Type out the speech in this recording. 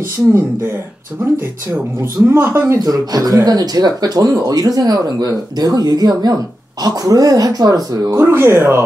심리인데 저분은 대체 무슨 마음이 들었길래. 그러니까요. 제가 그러니까 저는 이런 생각을 한 거예요. 내가 얘기하면 아 그래 할 줄 알았어요. 그러게요.